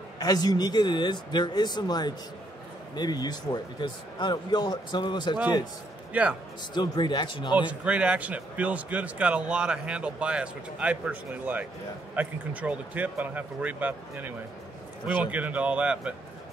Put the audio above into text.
As unique as it is, there is some like maybe use for it because I don't know, some of us have kids. Yeah. Still great action on it. Oh, it's a great action. It feels good. It's got a lot of handle bias, which I personally like. Yeah. I can control the tip. I don't have to worry about anyway. We won't get into all that, but.